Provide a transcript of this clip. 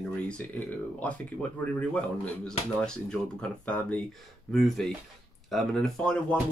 I think it worked really, really well, and it was a nice, enjoyable kind of family movie. And then the final one.